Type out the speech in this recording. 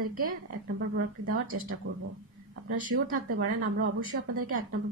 এক নম্বর প্রোডাক্টটি দেওয়ার চেষ্টা করব। আপনারা শিওর থাকতে পারেন, আমরা অবশ্যই আপনাদেরকে এক নম্বর।